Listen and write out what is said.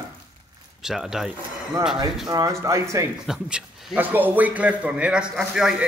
It's out of date. No, it ain't. No, it's the 18th. That's got a week left on here. That's the 18th.